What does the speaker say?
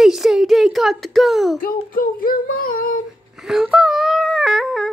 They say they got to go. Go, go, your mom.